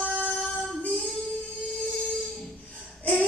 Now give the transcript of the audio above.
Me.